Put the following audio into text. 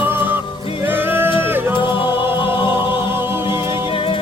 되어. 우리에게.